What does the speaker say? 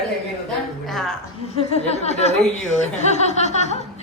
હા. રહી ગયો.